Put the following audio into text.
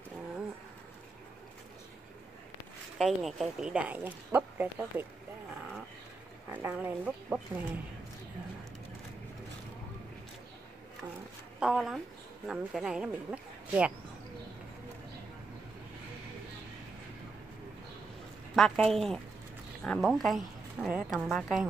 Đó. Cây này cây vĩ đại nha, búp ra các vị. Đó. Nó đang lên búp búp nè. Đó. To lắm, nằm chỗ này nó bị mất kẹt. Ba cây này, bốn cây, để trồng ba cây.